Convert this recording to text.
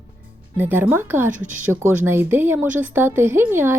Недарма кажуть, що кожна ідея може стати геніальною.